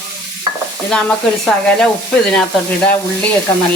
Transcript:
ഇനി നമുക്കൊരു ശകല ഉപ്പ് ഇതിനകത്തോട്ടിടാം. ഉള്ളിയൊക്കെ നല്ല.